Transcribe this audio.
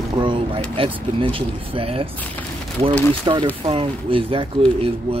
Grow like exponentially fast. Where we started from exactly is what.